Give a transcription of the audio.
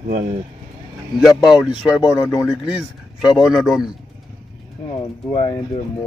Pran l. M di ap ba w li, swa yo ba w nan don legliz, swa yo ba w nan dòmi. Non, doyen de mò.